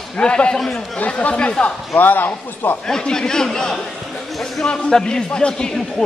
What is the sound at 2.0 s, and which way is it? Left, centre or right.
Speech, left.